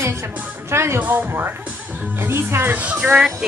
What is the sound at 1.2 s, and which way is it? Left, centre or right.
Speech, right.